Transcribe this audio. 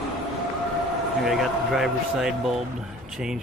Here I got the driver's side bulb changed.